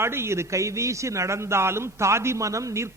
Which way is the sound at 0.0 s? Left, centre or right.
Right.